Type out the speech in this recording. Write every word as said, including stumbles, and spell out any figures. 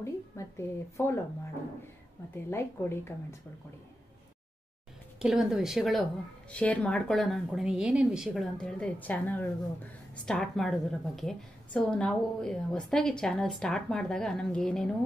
ಮತ್ತು ಫಾಲೋ ಮಾಡಿ, ಮತ್ತು ಲೈಕ್ ಕೊಡಿ, ಕಮೆಂಟ್ಸ್ಗಳು ಕೊಡಿ. ಕೆಲವೊಂದು ವಿಷಯಗಳು ಶೇರ್ ಮಾಡ್ಕೊಳ್ಳೋಣ ಅಂದ್ಕೊಂಡಿದ್ದೀನಿ. ಏನೇನು ವಿಷಯಗಳು ಅಂತ ಹೇಳಿದ್ರೆ ಚಾನಲ್ಗಳು ಸ್ಟಾರ್ಟ್ ಮಾಡೋದ್ರ ಬಗ್ಗೆ. ಸೊ ನಾವು ಹೊಸದಾಗಿ ಚಾನಲ್ ಸ್ಟಾರ್ಟ್ ಮಾಡಿದಾಗ ನಮ್ಗೆ ಏನೇನೋ.